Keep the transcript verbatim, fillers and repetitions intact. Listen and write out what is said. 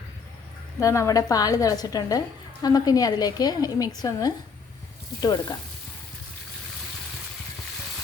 ഇതാ നമ്മുടെ പാല് തിളച്ചിട്ടുണ്ട്. നമുക്കിനി അതിലേക്ക് ഈ മിക്സ് ഒന്ന് ഇട്ട് കൊടുക്കാം.